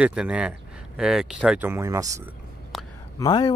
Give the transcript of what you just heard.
れてね、来たいと思います。前。